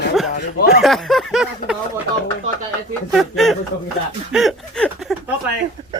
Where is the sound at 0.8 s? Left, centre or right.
Centre.